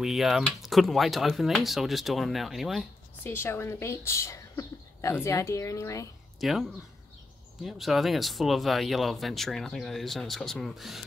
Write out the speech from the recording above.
We couldn't wait to open these, so we're just doing them now anyway. Seashell in the beach. That was the idea anyway. Yeah. Yep. So I think it's full of yellow aventurine, I think that is, and it's got some